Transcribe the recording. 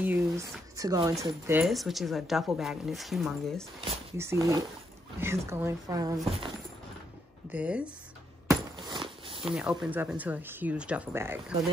Use to go into this, which is a duffel bag, and it's humongous. You see, it's going from this, and it opens up into a huge duffel bag. So